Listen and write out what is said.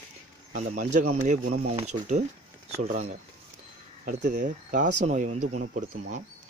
அந்த மஞ்சக்காமலையே குணமாகும்னு சொல்லிட்டு சொல்கிறாங்க. அடுத்தது காச நோயை வந்து குணப்படுத்துமா.